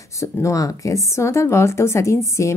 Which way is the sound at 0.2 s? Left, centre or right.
Left.